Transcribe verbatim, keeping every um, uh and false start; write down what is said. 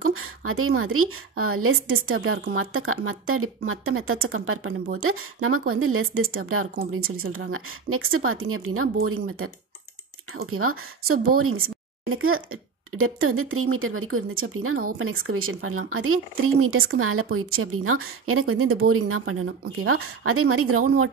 அதே மாதிரி லெஸ் டிஸ்டர்ப்டாக இருக்கும். மற்ற க மற்ற டிப் மற்ற மெத்தட்ஸை கம்பேர் பண்ணும்போது நமக்கு வந்து லெஸ் டிஸ்டர்ப்டாக இருக்கும் அப்படின்னு சொல்லி சொல்கிறாங்க. நெக்ஸ்ட்டு பார்த்தீங்க அப்படின்னா போரிங் மெத்தட், ஓகேவா? ஸோ போரிங்ஸ் எனக்கு டெப்த் வந்து த்ரீ மீட்டர் வரைக்கும் இருந்துச்சு அப்படின்னா நான் ஓப்பன் எக்ஸ்கவேஷன் பண்ணலாம். அதே த்ரீ மீட்டர்ஸ்க்கு மேலே போயிடுச்சு அப்படின்னா எனக்கு வந்து இந்த போரிங் தான் பண்ணணும், ஓகேவா? அதே மாதிரி கிரவுண்ட் வாட்டர்.